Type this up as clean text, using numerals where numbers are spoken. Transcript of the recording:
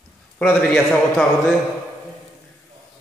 Burada bir yataq otağıdır.